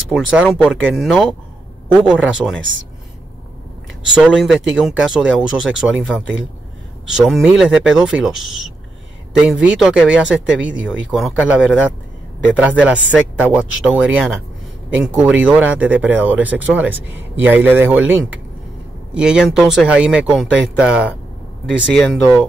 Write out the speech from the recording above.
Expulsaron porque no hubo razones. Solo investigué un caso de abuso sexual infantil. Son miles de pedófilos. Te invito a que veas este vídeo y conozcas la verdad detrás de la secta watchtoweriana, encubridora de depredadores sexuales. Y ahí le dejo el link. Y ella entonces ahí me contesta diciendo: